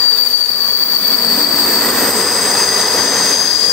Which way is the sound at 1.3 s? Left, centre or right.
Left.